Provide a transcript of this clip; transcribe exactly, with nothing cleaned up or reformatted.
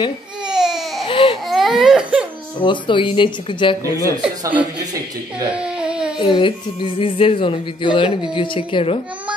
Olsun, o yine çıkacak. Ne güzel işte, sana video çekecek Bilal. Evet, biz izleriz onun videolarını, video çeker o.